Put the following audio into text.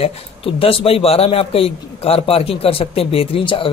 तो 10 बाई 12 में आपका एक कार पार्किंग कर सकते हैं बेहतरीन सा।